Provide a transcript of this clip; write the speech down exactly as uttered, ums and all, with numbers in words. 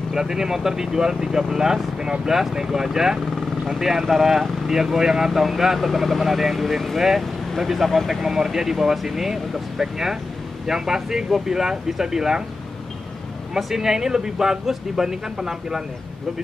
Berarti ini motor dijual tiga belas, lima belas, nego aja. Nanti antara dia goyang atau enggak, atau teman-teman ada yang duluin gue, lo bisa kontak nomor dia di bawah sini untuk speknya. Yang pasti gue bilang, bisa bilang mesinnya ini lebih bagus dibandingkan penampilannya. Lo bisa